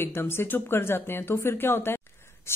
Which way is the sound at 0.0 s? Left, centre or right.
Left.